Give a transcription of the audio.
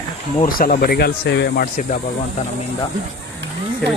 3 ಸಲ ಬರಿಗಾಲ ಸೇವೆ ಮಾಡಿಸಿದ್ದ ಭಗವಂತ ನಮ್ಮಿಂದ. ಶ್ರೀ.